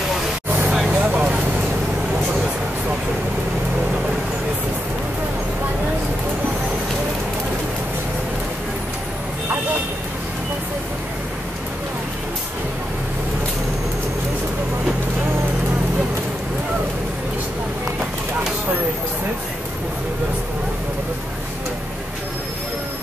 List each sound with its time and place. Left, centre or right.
0.8 s vehicle: right